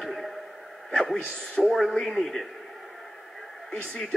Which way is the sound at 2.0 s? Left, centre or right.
Centre.